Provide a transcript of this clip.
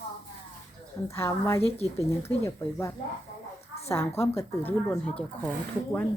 คันถามว่ายายจิตเป็นหยังคืออยากไปวัด สร้างความกระตือรือร้นให้เจ้าของทุกวัน